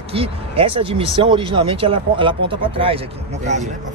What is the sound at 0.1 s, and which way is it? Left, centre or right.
Speech, right.